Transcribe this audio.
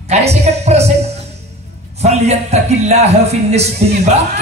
Karè 50%. "Falyattaqillaha fin nisfil baqi."